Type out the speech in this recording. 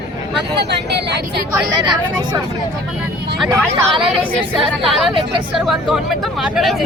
మాకు అంటే వాళ్ళు తాళాలు వేసేస్తారు, తాళాలు ఎట్లేస్తారు? వాళ్ళు గవర్నమెంట్తో మాట్లాడాలి.